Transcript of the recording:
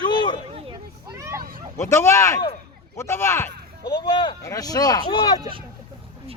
Юра! Подавай! Подавай! Голова! Хорошо! Бодя!